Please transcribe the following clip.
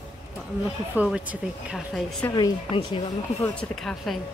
But I'm looking forward to the cafe. Sorry, thank you. I'm looking forward to the cafe.